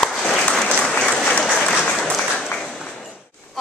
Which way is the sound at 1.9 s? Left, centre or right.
Centre.